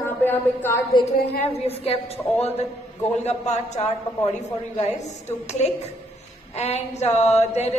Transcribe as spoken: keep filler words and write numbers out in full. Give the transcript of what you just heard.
यहाँ पे आप एक कार्ड देख रहे हैं। We have kept all the golgappa, chaat, pakodi for you guys to click and there.